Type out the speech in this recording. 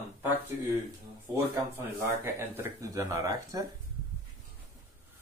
Dan pakt u uw voorkant van uw laken en trekt u dat naar achter.